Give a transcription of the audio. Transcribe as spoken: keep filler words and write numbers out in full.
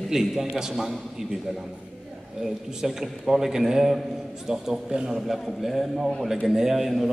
Lite engasjement i bydelene. Du ser grupper legge ned, starte opp igjen når det blir problemer, og legge ned igjen når det.